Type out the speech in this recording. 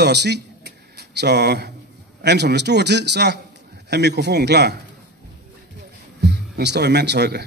At sige. Så Anton, hvis du har tid, så er mikrofonen klar. Den står i mandshøjde.